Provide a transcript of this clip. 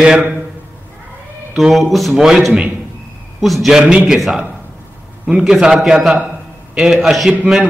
तो उस वॉयज में, उस जर्नी के साथ उनके साथ क्या था? A shipman.